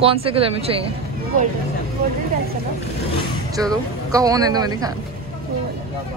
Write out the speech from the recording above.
कौन से कलर में चाहिए? गोल्डन। गोल्डन कैसा ना? चलो कहो, उन्हें तुम्हें दिखा।